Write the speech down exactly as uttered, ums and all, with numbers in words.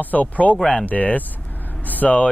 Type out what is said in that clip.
Also program this so.